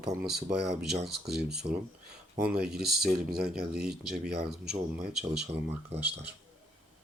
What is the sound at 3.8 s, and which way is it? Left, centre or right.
Speech, centre.